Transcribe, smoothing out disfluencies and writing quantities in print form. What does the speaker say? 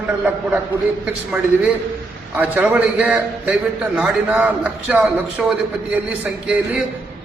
ಎಲ್ಲ ಕೂಡ ಕೂಡಿ ಫಿಕ್ಸ್ ಮಾಡಿದೀವಿ. ಆ ಚಳವಳಿಗೆ ದಯವಿಟ್ಟು ನಾಡಿನ ಲಕ್ಷ ಲಕ್ಷಾಧಿಪತಿಯಲ್ಲಿ ಸಂಖ್ಯೆಯಲ್ಲಿ.